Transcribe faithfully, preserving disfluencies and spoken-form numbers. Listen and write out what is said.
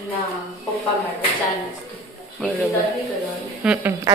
ના, પપ્પા માટે ચા નાસ્તો. બરોબર. કરવાનું. હમ.